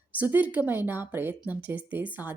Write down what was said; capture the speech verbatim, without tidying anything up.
సుదీర్ఘమైన ప్రయత్నం చేస్తే సాధి.